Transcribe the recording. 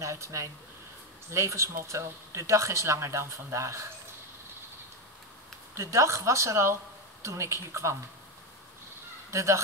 Vanuit mijn levensmotto, de dag is langer dan vandaag. De dag was er al toen ik hier kwam. De dag.